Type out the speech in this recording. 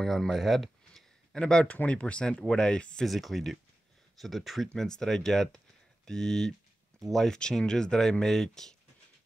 On in my head, and about 20% what I physically do. So the treatments that I get, the life changes that I make,